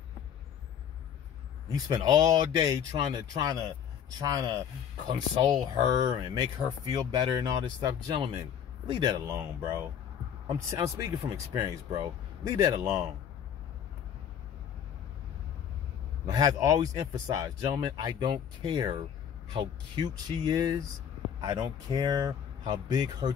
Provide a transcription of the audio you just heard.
You spend all day trying to console her and make her feel better and all this stuff. Gentlemen, leave that alone, bro. I'm speaking from experience, bro. Leave that alone. I have always emphasized, gentlemen, I don't care how cute she is. I don't care how big her